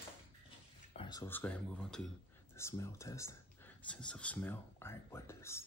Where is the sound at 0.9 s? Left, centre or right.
Centre.